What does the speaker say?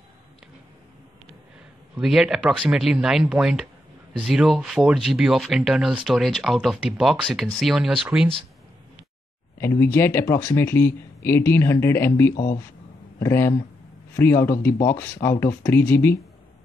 We get approximately 9.04 GB of internal storage out of the box, you can see on your screens. And we get approximately 1800 MB of RAM free out of the box out of 3 GB.